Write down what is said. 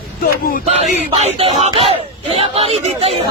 তবু তারি বাইতে হবে, খেয়া পাড়ি দিতেই।